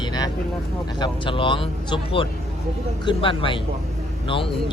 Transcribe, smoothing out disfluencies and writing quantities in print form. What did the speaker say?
นะครับ ฉลองสมโภชขึ้นบ้านใหม่ น้องอุ๋ง